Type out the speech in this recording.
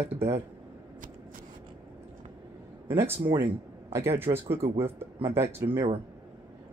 Back to bed. The next morning, I got dressed quickly with my back to the mirror.